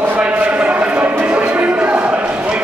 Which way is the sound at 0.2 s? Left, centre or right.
Centre.